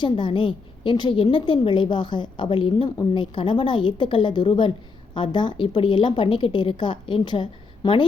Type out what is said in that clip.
தானே என்ற எண்ணத்தின் விளைவாக அவள் இன்னும் உன்னை கணவனா ஏத்துக்கல்ல துருவன், அதான் இப்படியெல்லாம் பண்ணிக்கிட்டு இருக்கா என்ற மனைவி.